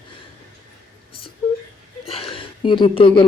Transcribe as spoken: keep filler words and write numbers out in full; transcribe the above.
ಈ ರೀತಿಯಾಗಿ.